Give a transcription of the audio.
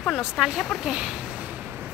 Con nostalgia porque